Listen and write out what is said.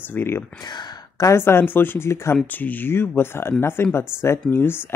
Video. Guys, I unfortunately come to you with nothing but sad news.